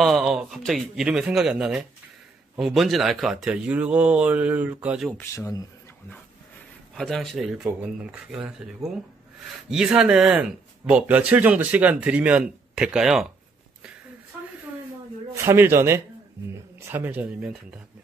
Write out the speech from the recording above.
갑자기 이름이 생각이 안 나네. 뭔지는 알 것 같아요. 이걸까지 옵션. 화장실에 일부 원룸 크게 화장실이고. 이사는 뭐 며칠 정도 시간 드리면 될까요? 3일 전에만 연락. 3일 전에? 3일 전이면 된다 합니다.